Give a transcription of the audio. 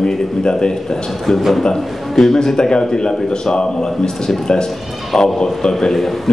Mietit, mitä tehtäisiin. Kyllä me sitä käytiin läpi tuossa aamulla, että mistä se pitäisi aukoa toi peli. Ja